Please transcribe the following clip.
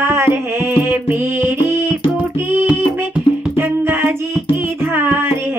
है, मेरी कुटी में गंगा जी की धार है।